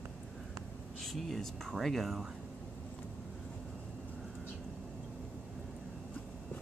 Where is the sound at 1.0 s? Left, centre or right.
Centre.